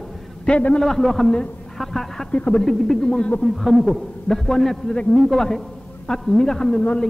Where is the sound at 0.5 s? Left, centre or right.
Left.